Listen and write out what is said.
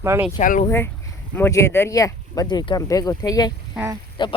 પાણી ચાલુ હે, મોજે દરિયા, બધું કામ ભેગું થઈ જાય. હા. તો.